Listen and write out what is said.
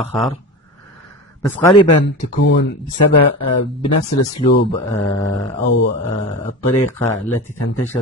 آخر، بس غالبا تكون بسبب بنفس الأسلوب أو الطريقة التي تنتشر.